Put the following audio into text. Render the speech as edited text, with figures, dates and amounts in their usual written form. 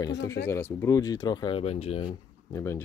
To się zaraz ubrudzi trochę, będzie, nie będzie.